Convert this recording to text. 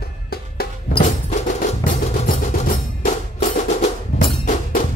(no speech)